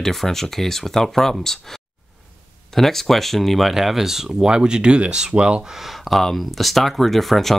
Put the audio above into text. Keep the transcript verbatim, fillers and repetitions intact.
Differential case without problems. The next question you might have is, why would you do this? Well, um, the stock rear differential